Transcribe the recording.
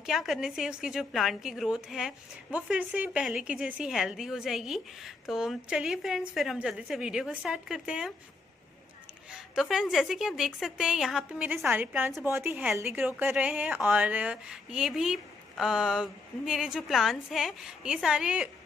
क्या करने से उसकी जो प्लांट की ग्रोथ है वो फिर से पहले की जैसी हेल्दी हो जाएगी। तो चलिए फ्रेंड्स, फिर हम जल्दी से वीडियो को स्टार्ट करते हैं। तो फ्रेंड्स, जैसे कि आप देख सकते हैं यहाँ पे मेरे सारे प्लांट्स बहुत ही हेल्दी ग्रो कर रहे हैं और ये भी मेरे जो प्लांट्स हैं ये सारे।